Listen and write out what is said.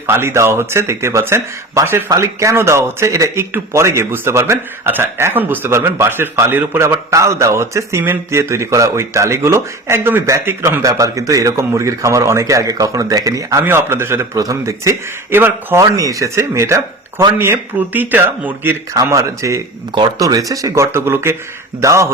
ফালি দেওয়া হচ্ছে, দেখতে পাচ্ছেন। বাঁশের ফালি কেন দেওয়া হচ্ছে এটা একটু পরে গিয়ে বুঝতে পারবেন। আচ্ছা, এখন বুঝতে পারবেন। বাঁশের ফালির উপরে আবার টাল দেওয়া হচ্ছে, সিমেন্ট দিয়ে তৈরি করা ওই টালিগুলো। একদমই ব্যতিক্রম ব্যাপার, কিন্তু এরকম মুরগির খামার অনেকে আগে কখনো দেখেনি, আমিও আপনাদের সাথে প্রথম দেখছি। এবার খড় নিয়ে এসেছে মেয়েটা। খড় নিয়ে প্রতিটা মুরগির খামার যে গর্ত রয়েছে সেই গর্তগুলোকে দেওয়া।